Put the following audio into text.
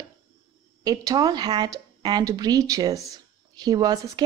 A tall hat and breeches. He was